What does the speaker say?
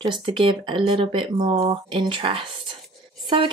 just to give a little bit more interest. So